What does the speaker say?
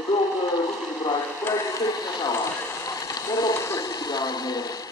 Goed te gebruiken. Krijg je steeds meer snelheid. Let op de techniek, dames en heren.